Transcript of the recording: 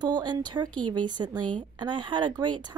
In Turkey recently, and I had a great time.